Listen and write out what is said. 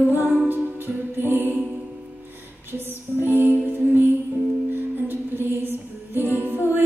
Want to be. Just be with me and please believe.